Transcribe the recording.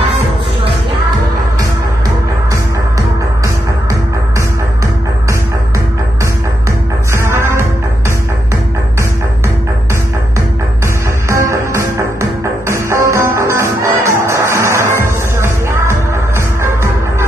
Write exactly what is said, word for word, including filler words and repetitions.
So strung out.